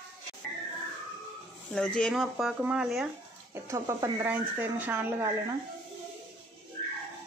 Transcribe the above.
لو جی، ایہنوں آپاں گھما لیا۔ ایتھوں آپاں 15 انچ تے نشان لگا لینا۔